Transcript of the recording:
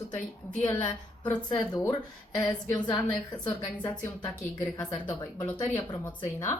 Tutaj wiele procedur związanych z organizacją takiej gry hazardowej, bo loteria promocyjna.